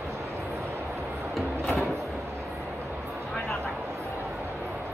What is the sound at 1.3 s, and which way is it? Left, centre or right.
Music, centre.